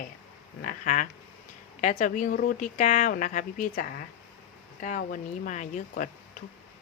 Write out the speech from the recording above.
8 นะคะ แอดจะวิ่งรูดที่ 9 นะคะ พี่ๆจ๋า 9 วันนี้มาเยอะกว่าทุก